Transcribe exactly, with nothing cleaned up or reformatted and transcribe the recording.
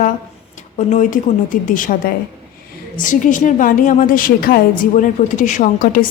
ও নৈতিক উন্নতির দিশা দেয়। শ্রীকৃষ্ণের বাণী আমাদের শেখায়, জীবনের প্রতিটি সংকটে।